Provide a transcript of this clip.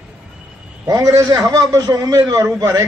કોંગ્રેસે 225 ઉમેદવાર ઉભા.